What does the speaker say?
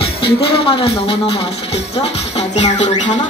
이대로 가면 너무너무 아쉽겠죠? 마지막으로 바나나.